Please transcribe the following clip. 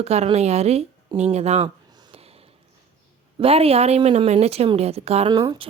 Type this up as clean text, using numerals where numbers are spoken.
காரணம் யார்? நீங்கள் தான். வேறு யாரையுமே நம்ம என்ன செய்ய முடியாது. காரணம்.